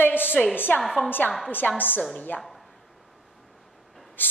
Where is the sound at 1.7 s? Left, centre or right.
Left.